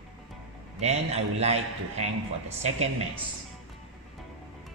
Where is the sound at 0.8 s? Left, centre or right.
Right.